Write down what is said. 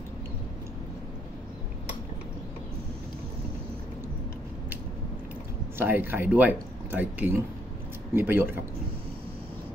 ใส่ไข่ด้วยใส่ขิง มีประโยชน์ครับ